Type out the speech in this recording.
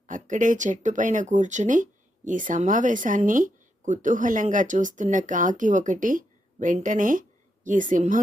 అక్కడే చెట్టుపైన కూర్చుని ఈ సమావేశాన్ని కుతూహలంగా చూస్తున్న కాకి ఒకటి వెంటనే ఈ సింహం.